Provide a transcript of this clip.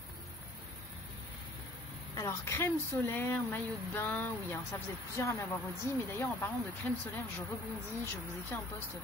Alors crème solaire, maillot de bain, oui, alors ça vous êtes plusieurs à m'avoir redit, mais d'ailleurs en parlant de crème solaire, je rebondis, je vous ai fait un post.